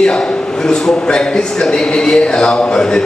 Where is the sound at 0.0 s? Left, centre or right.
Centre.